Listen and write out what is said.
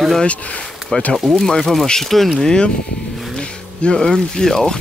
Vielleicht weiter oben einfach mal schütteln. Nee. Hier irgendwie auch.